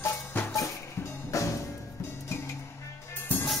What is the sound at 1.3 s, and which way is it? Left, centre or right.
Music, left.